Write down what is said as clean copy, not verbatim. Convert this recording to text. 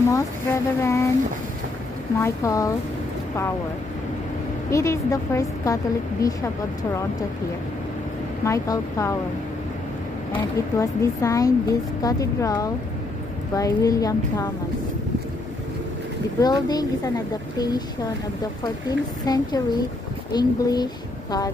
Most Reverend Michael Power. It is the first Catholic bishop of Toronto here, Michael Power. And it was designed, this cathedral, by William Thomas. The building is an adaptation of the 14th century English